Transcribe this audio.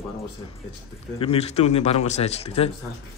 Баруун гар сайн ажилладаг тий. Ер нь эрэгтэй хүний баруун гар сайн ажилладаг тий. Саалт.